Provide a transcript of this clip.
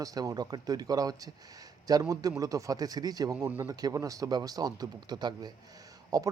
এবং রকেট তৈরি করা হচ্ছে, যার মধ্যে মূলত ফাতেহ সিরিজ এবং অন্যান্য ক্ষেপণাস্ত্র ব্যবস্থা অন্তর্ভুক্ত থাকবে। অপর।